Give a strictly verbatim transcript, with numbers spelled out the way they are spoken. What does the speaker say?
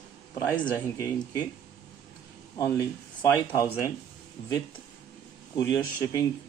Price रहेंगे इनके only five thousand with courier shipping.